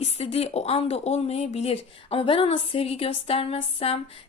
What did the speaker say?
İstediği o anda olmayabilir. Ama ben ona sevgi göstermezsem,